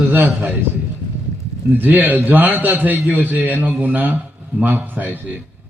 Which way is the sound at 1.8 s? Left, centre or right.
Right.